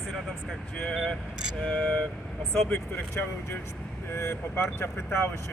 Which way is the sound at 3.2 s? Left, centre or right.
Left.